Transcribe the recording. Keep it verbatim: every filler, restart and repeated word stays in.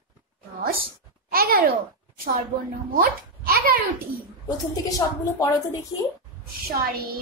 দশ, এগারো। স্বরবর্ণ মোট এগারোটি। প্রথম থেকে সবগুলো পড়ো তো দেখি। স্বরে।